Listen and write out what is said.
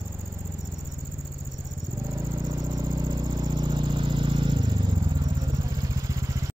(no speech)